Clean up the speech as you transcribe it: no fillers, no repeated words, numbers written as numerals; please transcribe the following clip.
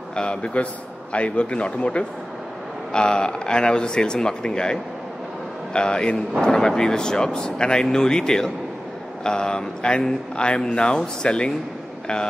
Because I worked in automotive and I was a sales and marketing guy in one of my previous jobs, and I know retail, and I am now selling.